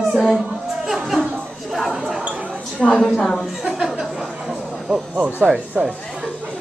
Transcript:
Say? Chicago Town. Oh, sorry.